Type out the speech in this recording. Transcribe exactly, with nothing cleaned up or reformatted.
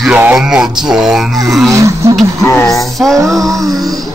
Yeah, I'm not telling you. Yeah. Sorry.